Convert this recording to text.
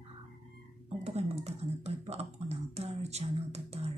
Huwag po kayo magtaka, nagpalit po ako ng Tara Channel to Tara.